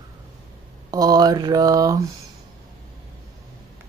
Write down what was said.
और।